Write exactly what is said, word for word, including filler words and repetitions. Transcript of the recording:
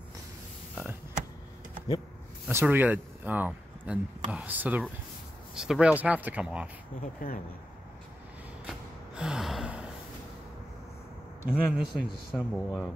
Uh, Yep. I sort of got to. Oh, and oh, so the so the rails have to come off. Apparently. And then this thing's assembled. Uh,